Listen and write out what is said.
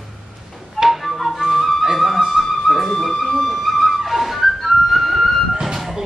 Air panas. Terima kasih, Bu.